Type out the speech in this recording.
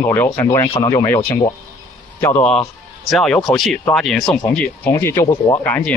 口溜，很多人可能就没有听过，叫做只要有口气，抓紧送同济，同济救不活，赶紧。